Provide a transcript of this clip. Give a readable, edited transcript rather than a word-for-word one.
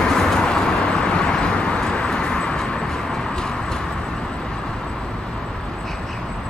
(no speech)